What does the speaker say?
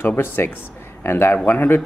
October 6, and that 100.